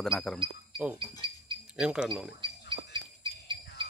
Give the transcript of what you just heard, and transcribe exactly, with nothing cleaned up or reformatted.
කරමු. ඔව්. එහෙම කරන්න ඕනේ.